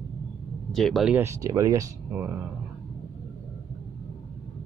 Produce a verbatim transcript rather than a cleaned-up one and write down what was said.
J Bali guys, J Bali guys. Wah.